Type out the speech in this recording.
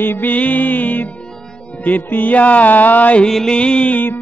আহিবি, কেতিয়া আহিলি?